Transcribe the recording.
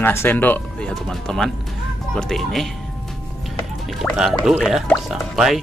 Sendok ya teman-teman, seperti ini. Ini kita aduk ya sampai.